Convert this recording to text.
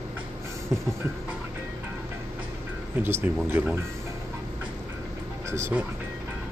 I just need one good one. Is this it?